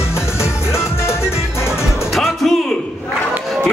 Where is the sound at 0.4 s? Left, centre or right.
Left.